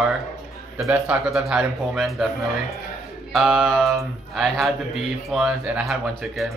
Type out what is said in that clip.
The best tacos I've had in Pullman, definitely. I had the beef ones and I had one chicken.